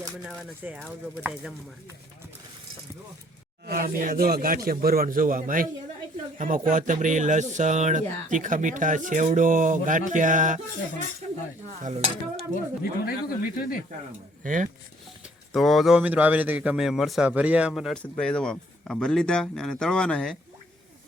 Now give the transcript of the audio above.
બનાવવાનો છે, આવજો બધા જમવા. અમે આ જો આ ગાંઠિયા ભરવાનું જોવા આમાં કોથમરી, લસણ, તીખા મીઠા, સેવડો, ગાંઠિયા. હાલો. હે. તો જો મિત્રો, આવી રીતે કંઈક અમે મરસા ભર્યા. મને હર્ષદભાઈ જો આ ભરી લીધા ને આને તળવાના છે.